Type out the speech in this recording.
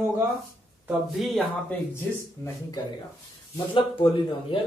होगा तब भी यहाँ पे एग्जिस्ट नहीं करेगा, मतलब पॉलिनोमियल।